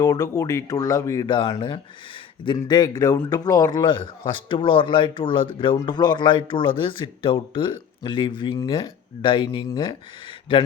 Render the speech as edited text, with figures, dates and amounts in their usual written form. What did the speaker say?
കൂടിയിട്ടുള്ള വീടാണ്. ഇതിന്റെ ഗ്രൗണ്ട് ഫ്ലോറിൽ, first ഫ്ലോറിലായിട്ടുള്ളത്, ground ഫ്ലോറിലായിട്ടുള്ളത് sit out, living, dining.